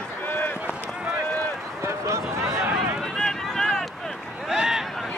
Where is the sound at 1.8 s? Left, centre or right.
Right.